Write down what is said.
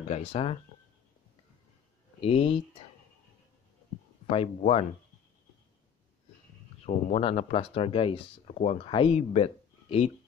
Guys, ha. 8 5 1. So muna na plaster, guys. Ako ang high bet 8.